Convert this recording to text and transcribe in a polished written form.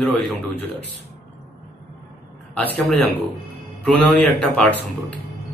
Welcome to Ujjwal Arts. আজকে আমরা জানবো প্রোনাউনের একটা পার্ট সম্পর্কে।